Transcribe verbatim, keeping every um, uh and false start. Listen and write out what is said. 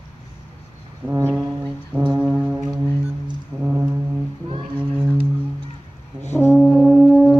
(no speech)